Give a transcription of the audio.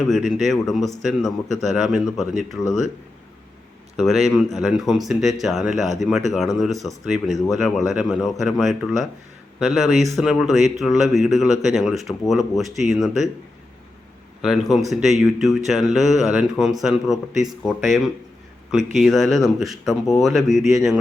വീടിന്റെ ഉടമസ്ഥൻ നമുക്ക് തരാമെന്ന് പറഞ്ഞിട്ടുള്ളത്. അതുപോലെ അലൻ ഹോംസിന്റെ ചാനൽ ആദ്യമായിട്ട് കാണുന്നവർ സബ്സ്ക്രൈബ് ചെയ്യണം. ഇതുപോലെ വളരെ മനോഹരമായിട്ടുള്ള നല്ല റീസണബിൾ റേറ്റിലുള്ള വീടുകളൊക്കെ ഞങ്ങൾ ഇഷ്ടംപോലെ പോസ്റ്റ് ചെയ്യുന്നുണ്ട്. Allen ഹോംസിന്റെ YouTube channel Alan Homes and Properties Kottayam click ചെയ്താൽ നമുക്ക് ഇഷ്ടംപോലെ വീഡിയോ ഞങ്ങൾ.